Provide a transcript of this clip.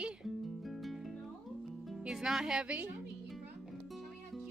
No. He's not heavy? Show me, Ephraim. Show me how cute.